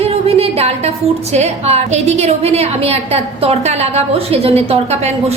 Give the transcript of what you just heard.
ওভেনে ডালটা ফুটছে, আর এদিকের ওভেনে আমি একটা তড়কা লাগাবো, সেজন্য তড়কা প্যান বসিয়ে।